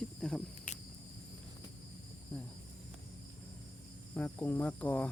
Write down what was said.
นะครับ มะละกงมะละกอ